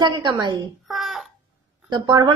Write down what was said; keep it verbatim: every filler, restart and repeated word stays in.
के कमाई? हाँ। तो पढ़बन।